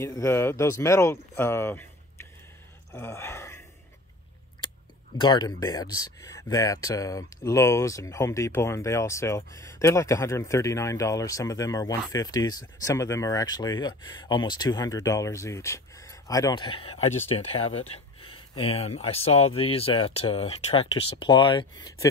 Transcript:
Those metal garden beds that Lowe's and Home Depot and they all sell, they're like $139. Some of them are $150. Some of them are actually almost $200 each. I just didn't have it. And I saw these at Tractor Supply,